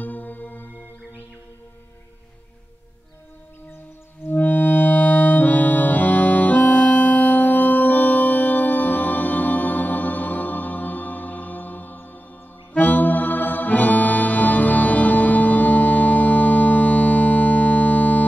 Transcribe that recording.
(no speech)